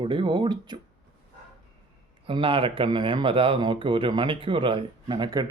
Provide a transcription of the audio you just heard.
കൂടി ഓടിച്ചു. അണ്ണാരക്കണ്ണനെയും വരാതെ നോക്കി 1 മണിക്കൂറായി. മെനക്കെട്ട്.